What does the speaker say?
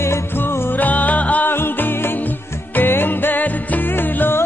Thura angdi kengdetjilo.